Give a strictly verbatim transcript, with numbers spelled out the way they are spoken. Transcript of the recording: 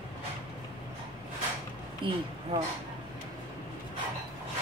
E, हाँ।